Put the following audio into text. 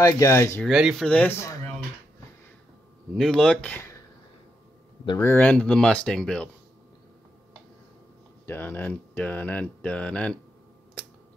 Alright guys, you ready for this? New look, the rear end of the Mustang build. Dun dun dun dun dun.